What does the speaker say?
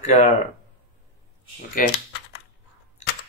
Ok.